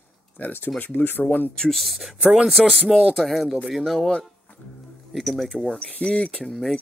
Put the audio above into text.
That is too much blue for one so small to handle. But you know what? He can make it work. He can make